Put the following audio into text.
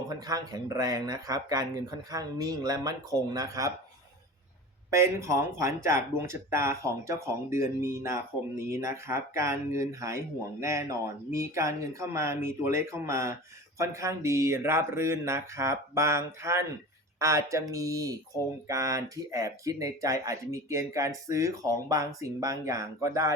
ค่อนข้างแข็งแรงนะครับ การเงินค่อนข้างนิ่งและมั่นคงนะครับ เป็นของขวัญจากดวงชะตาของเจ้าของเดือนมีนาคมนี้นะครับ การเงินหายห่วงแน่นอน มีการเงินเข้ามา มีตัวเลขเข้ามา ค่อนข้างดีราบรื่นนะครับ บางท่านอาจจะมีโครงการที่แอบคิดในใจ อาจจะมีเกณฑ์การซื้อของบางสิ่งบางอย่างก็ได้